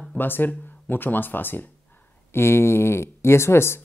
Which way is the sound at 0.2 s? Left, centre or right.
Left.